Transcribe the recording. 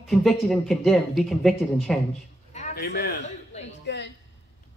Convicted and condemned, be convicted and change. Amen. That's good.